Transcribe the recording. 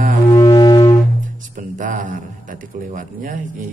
Sebentar, tadi kelewatnya.